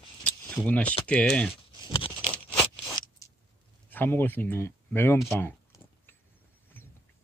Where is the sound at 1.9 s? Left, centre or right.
Left.